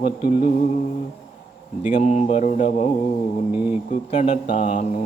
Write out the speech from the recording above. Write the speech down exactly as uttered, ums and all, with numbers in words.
దిగంబరుడవౌ నీకు కడతాను.